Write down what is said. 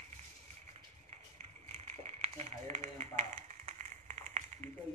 这还要这样扒，一个。